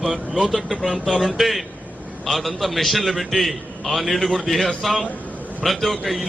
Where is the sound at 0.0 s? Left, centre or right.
Centre.